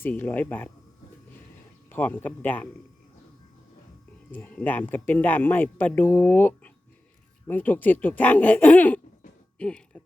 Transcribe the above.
400 บาท พร้อมกับด้าม ด้ามก็เป็นด้ามไม้ประดู่ เบิ่งทุกทิศทุกทางเลย